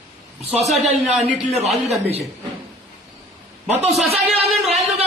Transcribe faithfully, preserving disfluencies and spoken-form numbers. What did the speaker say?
Society అన్నింటిని రాజులకు అమ్మేశాడు. మొత్తం సొసైటీ అన్ని రాజులకు.